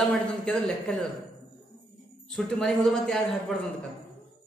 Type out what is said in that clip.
ಮಾಡಿದಂತ ಕೇಳಿದ್ರೆ ಲೆಕ್ಕ ಇಲ್ಲ. ಸುಟ್ಟಿ ಮನೆಗೆ ಹೋದ್ರೆ ಮತ್ತೆ ಯಾರು ಹಾಕ್ಬಾರ್ದು ಅಂತಕ್ಕಂಥ.